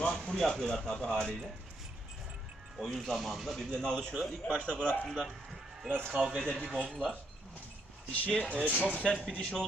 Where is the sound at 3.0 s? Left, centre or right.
Centre.